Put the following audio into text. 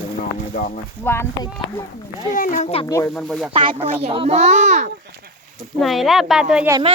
กุ้งนองในดองเลย หวานใส่ตำ เพื่อนน้องจับได้ มันบ่อยาก ปลาตัวใหญ่มาก ไหนล่ะปลาตัวใหญ่มาก